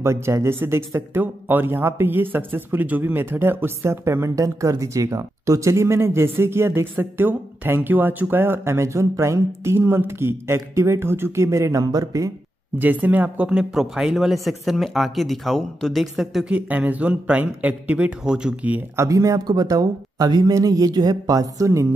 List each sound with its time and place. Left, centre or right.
0.0 s speech: right
12.7 s a man's voice: right
13.5 s speech: centre
16.4 s a man's voice: right
18.9 s speech: right